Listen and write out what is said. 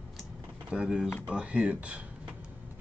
That is a hit.